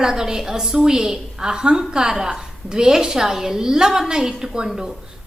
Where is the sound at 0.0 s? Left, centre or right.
Centre.